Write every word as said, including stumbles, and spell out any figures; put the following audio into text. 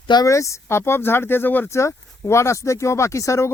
त्यावेळेस आपोआप झाड त्याचं वरचं वाढ असू दे किंवा बाकी सर्व.